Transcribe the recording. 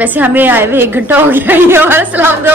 वैसे हमें आए हुए 1 घंटा हो गया, ये हमारा सलाम।